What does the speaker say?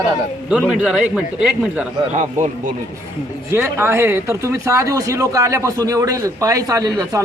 2 minute जरा, एक minute, एक मिनिट जरा. हा, बोल बोलू. जे आहे तर तुम्ही 6 दिवस ही लोक आल्यापासून एवढे पायी चालेल.